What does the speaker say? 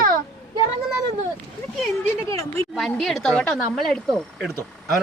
ഇറങ്ങുന്നത് വണ്ടി എടുത്തോ കേട്ടോ, നമ്മളെടുത്തോ. എടുത്തോ.